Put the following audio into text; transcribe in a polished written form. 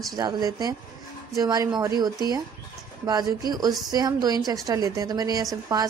ज़्यादा लेते हैं। जो हमारी मोहरी होती है बाजू की, उससे हम 2 इंच एक्स्ट्रा लेते हैं। तो मेरे ऐसे 5।